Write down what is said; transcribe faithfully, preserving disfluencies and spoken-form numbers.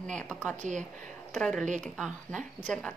អ្នកប្រាកដជាត្រូវរលាយទាំងអស់ណាអញ្ចឹងអត់។